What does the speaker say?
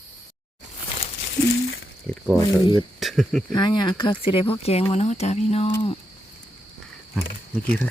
เห็ดกอก็อึด หายากคัก สิได้พอแกงบ่เนาะจ้าพี่น้อง เมื่อกี้